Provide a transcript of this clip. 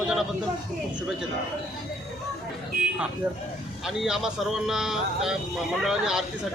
आयोजनाबद्दल खूप खूप शुभेच्छा देतो आणि आम्हा सर्वांना त्या मंडळाने आरतीसाठी.